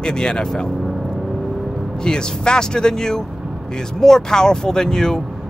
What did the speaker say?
in the NFL. He is faster than you. He is more powerful than you.